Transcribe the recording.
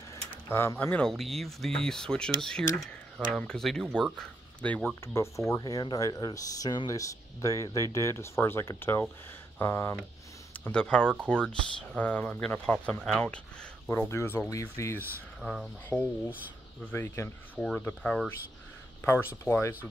I'm going to leave the switches here because they do work. They worked beforehand. I assume they did, as far as I could tell. The power cords, I'm going to pop them out. What I'll do is I'll leave these holes vacant for the power supplies.